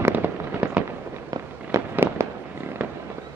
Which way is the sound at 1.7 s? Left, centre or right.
Right.